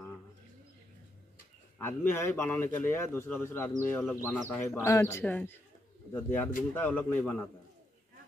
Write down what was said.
आदमी है बनाने के लिए, दूसरा दूसरा आदमी वो लोग बनाता है बाहर। अच्छा। जो देहात घूमता है वो लोग नहीं बनाता।